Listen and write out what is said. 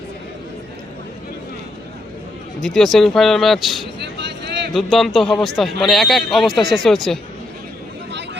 দ্বিতীয় semifinal match দুর্দান্ত অবস্থায়, মানে এক এক অবস্থায় শেষ হয়েছে।